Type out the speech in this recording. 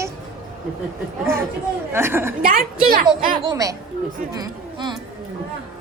나 찍어. 이모 궁금해. 응. 응.